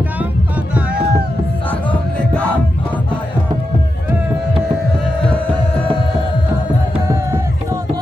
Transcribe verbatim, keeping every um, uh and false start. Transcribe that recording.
Sagom lekam.